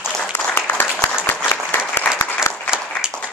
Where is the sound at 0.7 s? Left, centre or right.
Left.